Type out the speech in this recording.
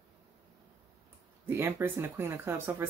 The Empress and the Queen of Cups. So for